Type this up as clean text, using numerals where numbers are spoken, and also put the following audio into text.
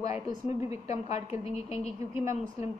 हुआ है तो इसमें भी विक्टिम कार्ड खेल देंगे, कहेंगे क्योंकि मैं मुस्लिम।